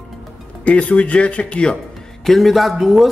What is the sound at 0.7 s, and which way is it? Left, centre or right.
Speech, left.